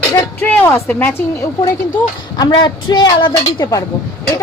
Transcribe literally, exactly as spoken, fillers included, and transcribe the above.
এটা ট্রেও আছে ম্যাচিং, উপরে কিন্তু আমরা ট্রে আলাদা দিতে পারবো। এটা।